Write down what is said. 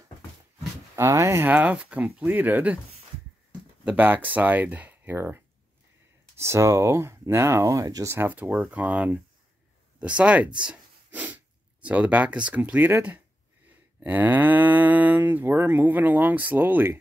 I have completed the back side here. So now I just have to work on the sides. So the back is completed and we're moving along slowly.